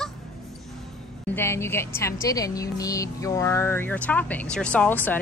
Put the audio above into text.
And then you get tempted and you need your toppings, your salsa.